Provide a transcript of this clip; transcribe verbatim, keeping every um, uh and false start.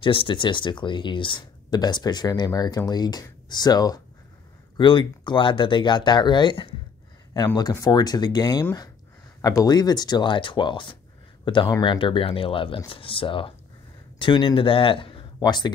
Just statistically, he's the best pitcher in the American League. So really glad that they got that right. And I'm looking forward to the game. I believe it's July twelfth with the Home Run Derby on the eleventh. So tune into that. Watch the